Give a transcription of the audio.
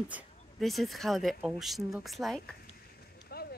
This is how the ocean looks like.